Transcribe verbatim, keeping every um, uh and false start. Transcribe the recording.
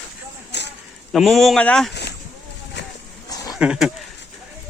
Namumunga na.